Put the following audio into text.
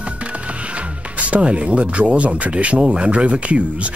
Styling that draws on traditional Land Rover cues